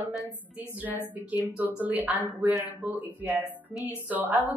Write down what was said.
This dress became totally unwearable if you ask me, so I would